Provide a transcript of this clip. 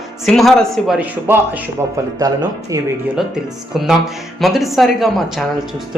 సింహరాశి వారి శుభ అశుభ ఫలితాలను ఈ వీడియోలో తెలుసుకుందాం. మొదటిసారిగా మా ఛానల్ చూస్తున్న